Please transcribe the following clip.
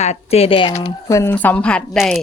เจ๊แดงเพิ่นสัมผัสได้